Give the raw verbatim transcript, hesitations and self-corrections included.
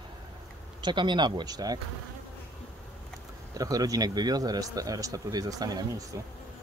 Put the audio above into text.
Czeka mnie nawłoć, tak? Trochę rodzinek wywiozę, reszta, reszta tutaj zostanie na miejscu.